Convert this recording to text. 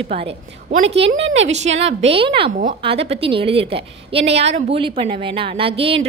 பாரு, உனக்கு என்னென்ன விஷயம்லாம் வேணாமோ அதை பற்றி நீ எழுதியிருக்க. என்னை யாரும் பூலி பண்ண வேணாம், நான்.